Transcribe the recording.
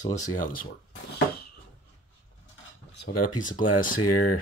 So let's see how this works. So I got a piece of glass here.